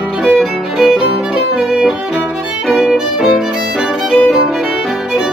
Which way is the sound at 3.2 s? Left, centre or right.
Centre.